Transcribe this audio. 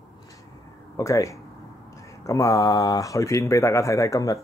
OK，咁啊，去片俾大家睇睇今日。